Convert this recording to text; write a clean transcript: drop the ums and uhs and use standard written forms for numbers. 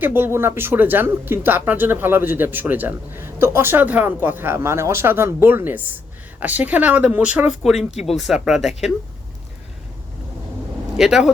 বলবো না আপনি সরে যান, কিন্তু আপনার জন্য ভালো হবে যদি আপনি সরে যান। তো অসাধারণ কথা, মানে অসাধারণ বোল্ডনেস। আর সেখানে আমাদের মোশাররফ করিম কি বলছে আপনারা দেখেন। এটা।